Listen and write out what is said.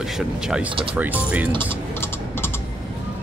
Shouldn't chase the free spins.